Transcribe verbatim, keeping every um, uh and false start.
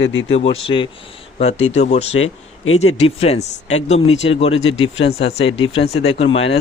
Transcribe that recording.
দ্বিতীয় বর্ষে বা তৃতীয় বর্ষে। এই যে ডিফারেন্স, একদম নিচের ঘরে যে ডিফারেন্স আছে, এই ডিফারেন্সে দেখুন মাইনাস।